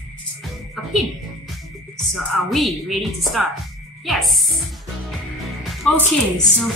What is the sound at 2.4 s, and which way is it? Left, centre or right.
Speech, centre.